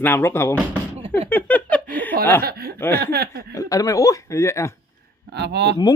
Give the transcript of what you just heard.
นามรบครับผม พอแล้ว เอ้ยทำไมโอ้ยเยอะอะ อ่ะพอ มุ้ง